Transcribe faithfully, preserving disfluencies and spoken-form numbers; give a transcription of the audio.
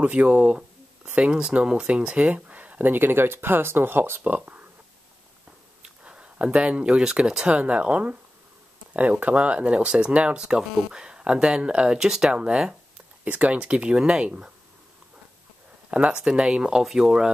All of your things, normal things here, and then you're gonna go to personal hotspot, and then you're just gonna turn that on, and it will come out, and then it will says now discoverable, and then uh, just down there it's going to give you a name, and that's the name of your uh,